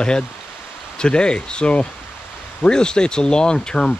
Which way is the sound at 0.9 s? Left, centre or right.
Left.